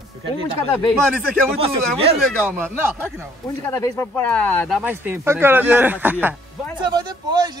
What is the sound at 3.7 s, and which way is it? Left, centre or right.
Speech, centre.